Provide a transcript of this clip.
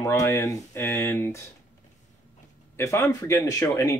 Ryan, and if I'm forgetting to show any